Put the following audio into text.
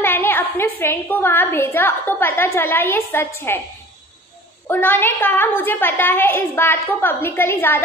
मैंने अपने फ्रेंड को वहाँ भेजा तो पता चला ये सच है। उन्होंने कहा मुझे पता है इस बात को पब्लिकली ज़्यादा।